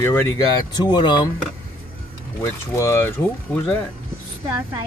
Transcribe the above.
We already got two of them, which was, who? Who's that? Starfire.